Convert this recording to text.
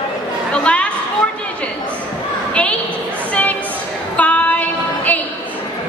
The last four digits, 8658.